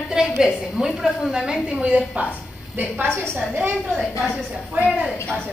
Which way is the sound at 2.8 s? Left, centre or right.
Right.